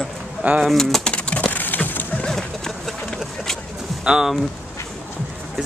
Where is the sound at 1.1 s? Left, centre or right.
Left.